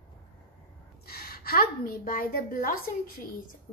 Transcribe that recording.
Hug me by the blossom trees.